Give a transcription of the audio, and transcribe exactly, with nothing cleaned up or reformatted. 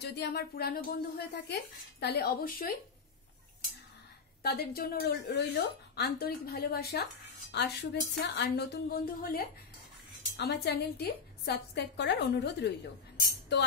যদি আমার পুরানো বন্ধু হয়ে থাকে তাহলে অবশ্যই তাদের জন্য রইল আন্তরিক ভালোবাসা আর শুভেচ্ছা। আর নতুন বন্ধু হলে আমার চ্যানেলটি সাবস্ক্রাইব করার অনুরোধ রইল। তো।